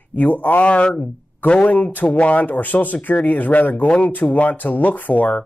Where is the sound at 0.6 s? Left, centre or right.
Left.